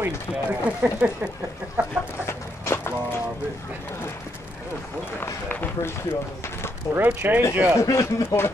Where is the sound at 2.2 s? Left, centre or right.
Left.